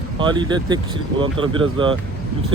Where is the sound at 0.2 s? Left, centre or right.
Centre.